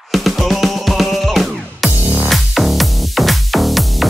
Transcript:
Oh.